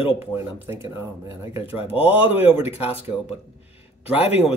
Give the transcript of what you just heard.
Middlepoint. I'm thinking, oh man, I got to drive all the way over to Costco, but driving over